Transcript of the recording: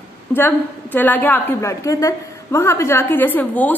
जब चला गया आपके ब्लड के अंदर, वहां पे जाके जैसे वो